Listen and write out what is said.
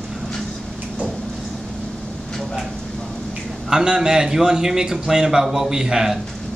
I'm not mad. You won't hear me complain about what we had.